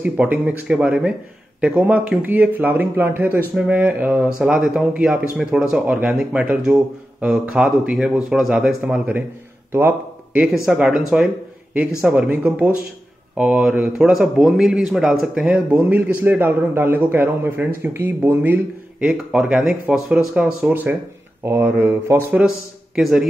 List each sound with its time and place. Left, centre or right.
0.0 s a man's voice: right
3.5 s speech: centre
9.7 s speech: right
10.7 s a man's voice: centre
15.8 s a man's voice: right
18.9 s a man's voice: centre
21.5 s speech: right
22.9 s speech: centre